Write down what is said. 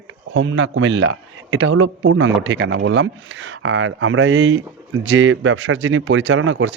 হোমনা, কুমিল্লা। এটা হলো পূর্ণাঙ্গ ঠিকানা বললাম। আর আমরা এই যে ব্যবসার যিনি পরিচালনা করছেন।